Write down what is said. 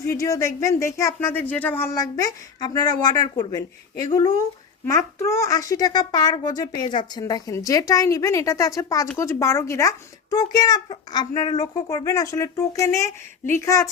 Video দেখবেন, দেখে আপনাদের যেটা ভালো লাগবে আপনারা অর্ডার করবেন। এগুলো মাত্র 80 টাকা পার গজে পেয়ে যাচ্ছেন। দেখেন যেটাই নেবেন, এটাতে আছে 5 গজ 12 গিরা। টোকেন আপনারা লক্ষ্য করবেন, আসলে টোকেনে লেখা আছে।